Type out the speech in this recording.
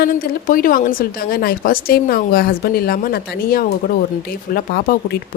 தெரியல, போயிட்டு வாங்கன்னு சொல்லிட்டாங்க. நான் ஃபர்ஸ்ட் டைம் நான் உங்கள் ஹஸ்பண்ட் இல்லாமல் நான் தனியாக அவங்க கூட ஒரு டே ஃபுல்லாக பாப்பாவை கூட்டிகிட்டு.